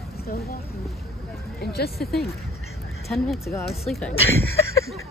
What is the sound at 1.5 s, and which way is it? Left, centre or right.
Speech, left.